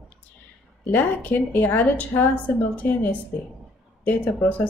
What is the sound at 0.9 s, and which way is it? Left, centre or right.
A woman's voice, left.